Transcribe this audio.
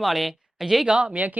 မှာလည်းအရိပ်ကမြက်ခ